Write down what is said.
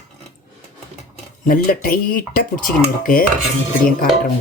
நல்லா டைட்டாக பிடிச்சிக்கின்னு இருக்குது. இப்படியும் காட்டுறேன்.